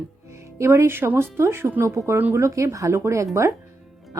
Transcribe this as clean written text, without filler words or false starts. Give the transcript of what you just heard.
এবার এই সমস্ত শুকনো উপকরণগুলোকে ভালো করে একবার